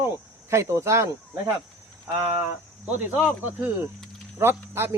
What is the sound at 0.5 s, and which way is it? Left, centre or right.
Speech, right.